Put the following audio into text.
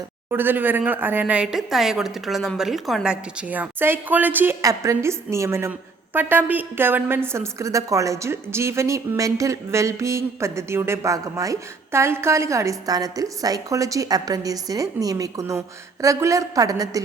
കൂടുതൽ വിവരങ്ങൾ അറിയാനായിട്ട് താഴെ കൊടുത്തിട്ടുള്ള നമ്പറിൽ കോൺടാക്റ്റ് ചെയ്യാം. സൈക്കോളജി അപ്രന്റീസ് നിയമനം. പട്ടാമ്പി ഗവൺമെന്റ് സംസ്കൃത കോളേജിൽ ജീവനി മെന്റൽ വെൽബീയിങ് പദ്ധതിയുടെ ഭാഗമായി താൽക്കാലിക അടിസ്ഥാനത്തിൽ സൈക്കോളജി അപ്രന്റീസിനെ നിയമിക്കുന്നു. റെഗുലർ പഠനത്തിൽ.